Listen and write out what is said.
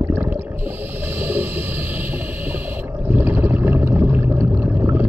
(no speech)